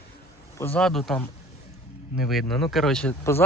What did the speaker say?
Позаду там не видно. Ну, коротше, позаду.